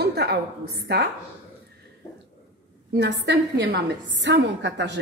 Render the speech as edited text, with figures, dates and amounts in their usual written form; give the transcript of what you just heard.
Augusta. Następnie mamy samą Katarzynę.